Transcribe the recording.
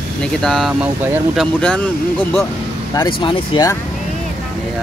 Ini kita mau bayar, mudah-mudahan engko Mbok laris manis ya. Amin. Iya.